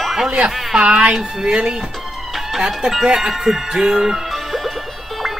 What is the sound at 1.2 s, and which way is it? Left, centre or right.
Music, right.